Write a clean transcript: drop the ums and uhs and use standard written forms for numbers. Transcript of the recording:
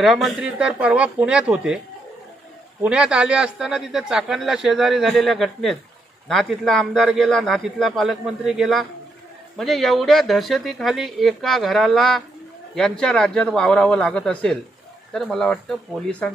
गृहमंत्री तर परवा पुण्यात होते. पुण्यात आले असताना तिथे चाकणला शेजारी झालेल्या घटनेत ना तिथला आमदार गेला, ना तिथला पालकमंत्री गेला. म्हणजे एवढ्या दहशतीखाली एका घराला यांच्या राज्यात वावरावं लागत असेल तर मला वाटतं पोलिसांचं.